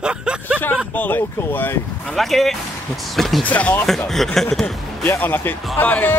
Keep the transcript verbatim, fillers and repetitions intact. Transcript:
Shambolic. Walk away. Unlucky. Switch to after. Yeah, unlucky. That is